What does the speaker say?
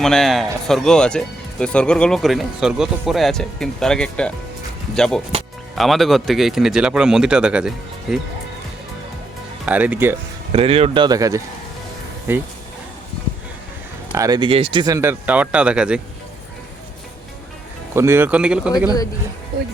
মানে স্বর্গও আছে, তো স্বর্গর গল্প করিনি, স্বর্গ তো পরে আছে, কিন্তু তার আগে একটা যাব। আমাদের ঘর থেকে এখানে জেলাপাড়ার মন্দিরটাও দেখা যায়, এই। আর এদিকে রেলি রোডটাও দেখা যায়, এই। আর এদিকে এসটি সেন্টার টাওয়ারটাও দেখা যায়। কোন দিকে, কোন দিকে, কোন দিকে?